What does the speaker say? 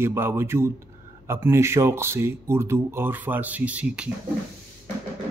के बावजूद अपने शौक़ से उर्दू और फ़ारसी सीखी।